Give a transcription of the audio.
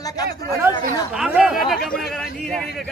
ஆனால்.